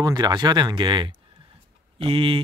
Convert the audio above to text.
여러분들이 아셔야 되는 게 이